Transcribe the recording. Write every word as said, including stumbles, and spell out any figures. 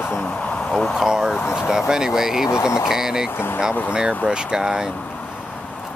And old cars and stuff. Anyway, he was a mechanic and I was an airbrush guy, and